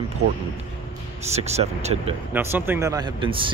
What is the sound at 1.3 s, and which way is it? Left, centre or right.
Speech, right.